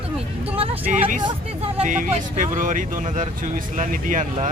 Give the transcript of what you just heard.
तुम्हाला शहर व्यवस्थित झालं का 23 फेब्रुवारी 2024ला निधी आणला.